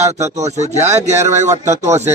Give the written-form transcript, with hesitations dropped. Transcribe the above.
થતો હશે, જ્યાં ગેરવહીવટ થતો હશે.